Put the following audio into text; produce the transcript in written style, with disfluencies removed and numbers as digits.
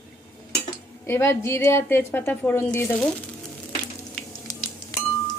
এবার জিরে আর তেজপাতা ফোড়ন দিয়ে দেবো।